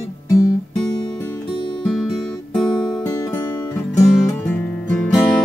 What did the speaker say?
(no speech)